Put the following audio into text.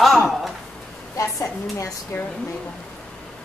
Oh, that's that new mascara, Mabel.